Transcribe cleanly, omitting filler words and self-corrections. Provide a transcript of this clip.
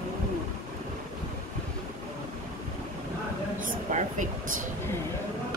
Perfect. হ্যাঁ।